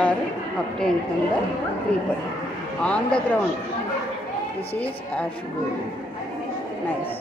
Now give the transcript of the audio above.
Are obtained from the creeper on the ground. This is ash gourd. Nice.